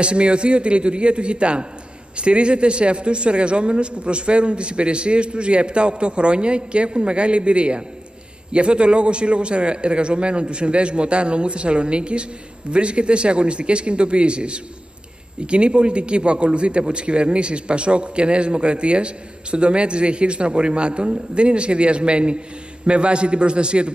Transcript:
Να σημειωθεί ότι η λειτουργία του ΧΥΤΑ στηρίζεται σε αυτούς τους εργαζόμενους που προσφέρουν τις υπηρεσίες τους για 7-8 χρόνια και έχουν μεγάλη εμπειρία. Γι' αυτό το λόγο ο Σύλλογος Εργαζομένων του Συνδέσμου ΟΤΑ Νομού Θεσσαλονίκης βρίσκεται σε αγωνιστικές κινητοποιήσεις. Η κοινή πολιτική που ακολουθείται από τις κυβερνήσεις ΠΑΣΟΚ και Νέας Δημοκρατίας στον τομέα της διαχείρισης των απορριμμάτων δεν είναι σχεδιασμένη με βάση την προστασία του